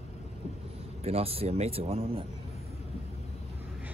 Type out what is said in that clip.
Be nice to see a metre one, wouldn't it?